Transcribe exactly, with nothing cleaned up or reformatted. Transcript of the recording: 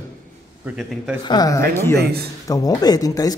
Porque tem que estar escrito em Ah, aqui, ó. tailandês. Então vamos ver, tem que estar escrito.